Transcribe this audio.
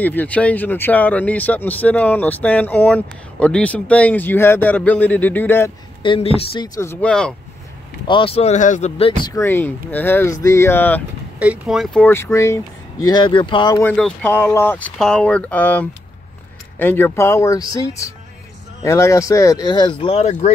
If you're changing a child or need something to sit on or stand on or do some things, you have that ability to do that in these seats as well. Also, it has the big screen. It has the 8.4 screen. You have your power windows, power locks, powered, and your power seats. And like I said, it has a lot of great